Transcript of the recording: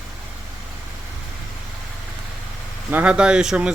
Нагадаю, що ми